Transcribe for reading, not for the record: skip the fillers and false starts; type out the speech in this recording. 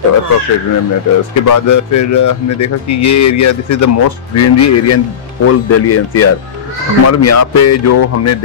Approx 800 metre. उसके बाद फिर हमने देखा कि ये area, this is the most greenery area in whole Delhi NCR। मालूम यहाँ पे जो हमने।